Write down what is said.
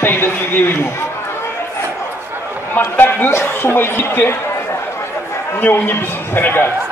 Tey dañuy réunion, ma dagg suma yitte ñëw ñibbi si Sénégal.